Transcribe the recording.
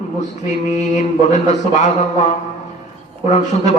মুসলিমিন। বলেন না সুবহানাল্লাহ। কোরআন শুনতে।